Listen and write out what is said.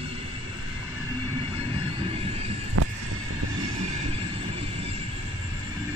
(no speech)